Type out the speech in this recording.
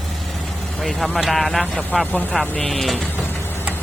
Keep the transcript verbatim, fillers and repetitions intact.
ไม่ธรรมดานะ สภาพคนขับนี่